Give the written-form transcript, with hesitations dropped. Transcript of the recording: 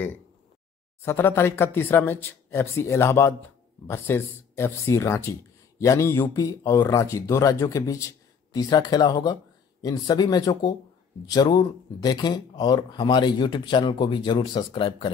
17 तारीख का तीसरा match FC Allahabad versus FC Ranchi, यानी यूपी और रांची दो राज्यों के बीच तीसरा खेला होगा। इन सभी मैचों को जरूर देखें और हमारे यूट्यूब चैनल को भी जरूर सब्सक्राइब करें।